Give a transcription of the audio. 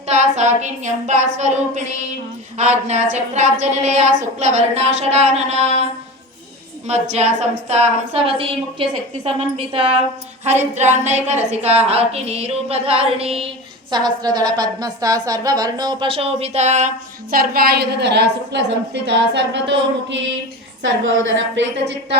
సాకిన్యంబా స్వరూపిణి ఆజ్ఞాచక్రాబ్జనిలయ శుక్లవర్ణా షడానన మజ్జా సంస్థా హంసవతి ముఖ్య శక్తి సమన్విత హరిద్రాన్నైక రసికా హాకినీ రూపధారిణి సహస్రదళ పద్మస్థ సర్వవర్ణోపశోభిత సర్వాయుధధరా శుక్ల సంస్థిత సర్వతోముఖి సర్వోదన ప్రీతచిత్త.